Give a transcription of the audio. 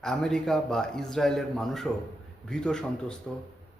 America বা ইসরায়েলের মানুষও ভীত সন্ত্রস্ত।